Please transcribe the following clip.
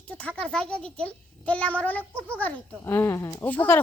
একটু থাকার জায়গা দিতেন তাহলে আমার অনেক উপকার হইতো। হ্যাঁ হ্যাঁ, উপকার।